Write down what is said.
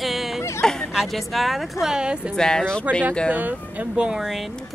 And I just got out of class. It was real productive and boring.